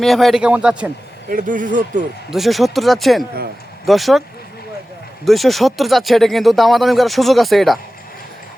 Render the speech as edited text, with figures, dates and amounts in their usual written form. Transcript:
মেয়ে ভাই, এটা কেমন চাচ্ছেন? এটা 270। 270 যাচ্ছেন। দর্শক, 270 যাচ্ছে এটা, কিন্তু দামাদামি করার সুযোগ আছে এটা।